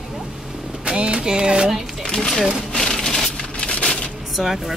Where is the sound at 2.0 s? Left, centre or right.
Centre.